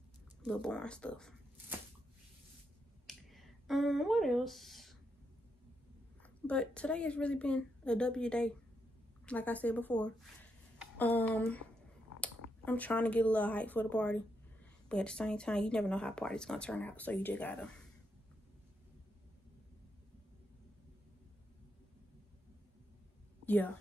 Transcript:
Little boring stuff. What else? But today has really been a W day, like I said before. I'm trying to get a little hype for the party, but at the same time, you never know how party's gonna turn out, so you just gotta, yeah.